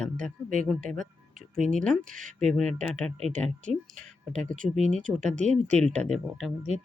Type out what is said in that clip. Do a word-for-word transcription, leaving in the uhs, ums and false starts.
দেখো বেগুনটা এবার চুপিয়ে নিলাম, বেগুনের ডাঁটা এটা আর কি, ওটাকে চুপিয়ে নিয়েছি। ওটা দিয়ে আমি তেলটা দেবো, ওটা দিয়ে।